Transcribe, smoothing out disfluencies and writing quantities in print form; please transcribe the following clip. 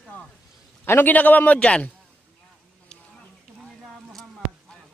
Anong ginagawa mo dyan?